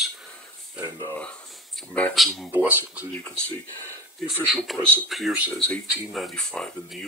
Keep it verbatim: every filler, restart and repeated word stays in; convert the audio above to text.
And uh, maximum blessings, as you can see. The official price up here says eighteen ninety-five in the